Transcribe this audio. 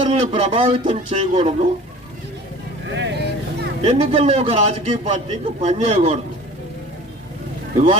ప్రభావితం చేయకూడదు, ఎన్నికల్లో ఒక రాజకీయ పార్టీకి పనిచేయకూడదు. ఇవాళ.